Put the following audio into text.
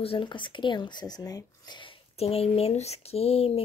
Usando com as crianças, né? Tem aí menos química.